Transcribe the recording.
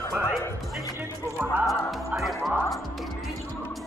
पर निश्चित उपहार। अरे वाह, इतनी छूट।